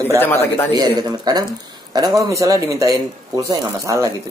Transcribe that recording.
Di kacamata kita aja gitu ya. Di kacamata. Kadang kalau misalnya dimintain pulsa ya nggak masalah gitu.